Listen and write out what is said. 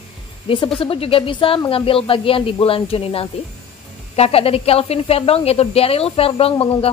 Disebut-sebut juga bisa mengambil bagian di bulan Juni nanti. Kakak dari Kelvin Verdonk yaitu Daryl Verdonk mengunggah